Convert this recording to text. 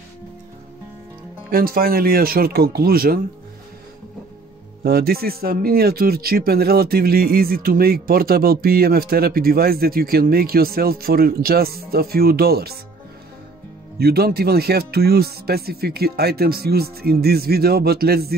And finally, a short conclusion. This is a miniature, cheap and relatively easy to make portable PEMF therapy device that you can make yourself for just a few dollars. You don't even have to use specific items used in this video, but let's